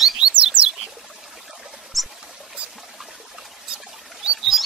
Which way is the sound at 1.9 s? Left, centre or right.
Centre.